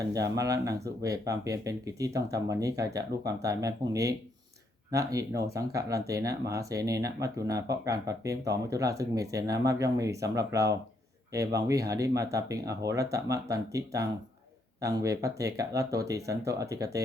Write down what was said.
Jaññā maraṇaṃ suve. ความเพียรเป็นกิจที่ต้องทำวันนี้ ใครจะรู้ความตายแม้พรุ่งนี้ Na hi no saṅgarantena mahāsenena maccunā. เพราะการผัดเพี้ยนต่อมัจจุราชซึ่งมีเสนามากย่อมไม่มีสำหรับเรา Evaṃ vihārimātāpiṃ ahorattamatanditaṃ, taṃ ve bhaddekarattoti santo ācikkhate.